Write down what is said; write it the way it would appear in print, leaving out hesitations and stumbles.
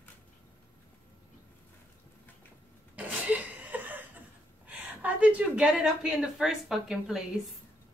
How did you get it up here in the first fucking place?